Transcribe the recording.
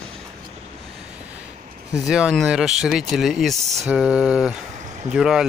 Сделаны расширители из дюрали.